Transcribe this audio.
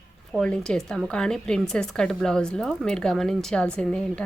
Folding చేస్తాము. కానీ princess cut బ్లౌజ్లో మీరు గమనించాల్సింది ఏంటంటే,